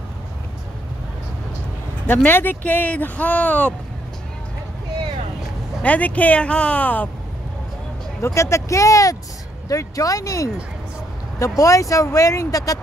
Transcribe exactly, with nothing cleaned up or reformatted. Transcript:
The Medicaid Hub. Medicare Hub. Look at the kids. They're joining. The boys are wearing the.